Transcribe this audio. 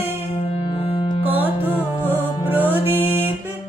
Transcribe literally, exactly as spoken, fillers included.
কত প্রদীপ।